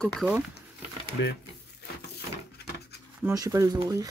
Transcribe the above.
Coco. B. Moi, je sais pas les ouvrir.